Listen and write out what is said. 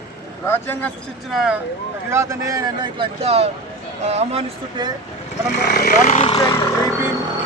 రాజ్యాంగం సృష్టించిన విధాతనే ఆయన ఇట్లా ఇంత అవమానిస్తుంటే మనం దాని గురించి జై భీమ్.